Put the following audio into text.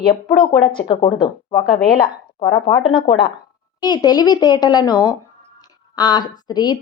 ఎప్పుడూ కూడా చిక్కకూడదు. ఒకవేళ పొరపాటున కూడా ఈ తెలివితేటలను ఆ స్త్రీ.